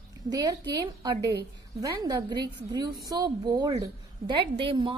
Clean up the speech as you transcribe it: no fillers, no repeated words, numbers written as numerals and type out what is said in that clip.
There came a day when the Greeks grew so bold that they